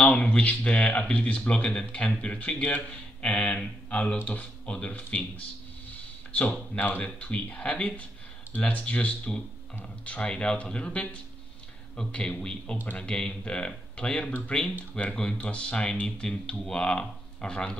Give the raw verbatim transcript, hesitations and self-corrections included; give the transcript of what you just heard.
In which the ability is blocked and can't be retriggered, and a lot of other things. So now that we have it, let's just to uh, try it out a little bit. Okay, we open again the player blueprint. We are going to assign it into a, a random.